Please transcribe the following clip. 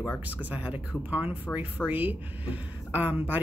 Works because I had a coupon for a free body.